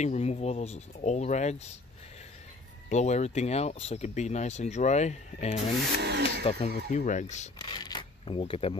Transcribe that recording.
Remove all those old rags, blow everything out so it could be nice and dry, and stuff them with new rags. And we'll get that.